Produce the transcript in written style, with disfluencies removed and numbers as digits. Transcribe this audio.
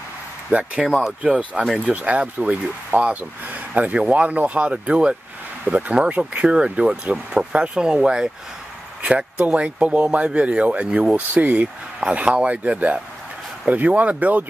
That came out just, I mean, just absolutely awesome. And if you want to know how to do it with a commercial cure and do it the professional way, check the link below my video and you will see on how I did that. But if you want to build